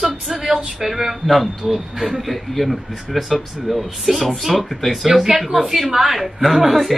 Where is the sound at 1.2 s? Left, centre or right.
Centre.